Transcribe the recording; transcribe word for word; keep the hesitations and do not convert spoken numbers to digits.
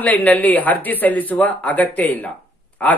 ಆನ್ಲೈನ್ನಲ್ಲಿ ಅರ್ಜಿ ಸಲ್ಲಿಸುವ ಅಗತ್ಯ ಇಲ್ಲ.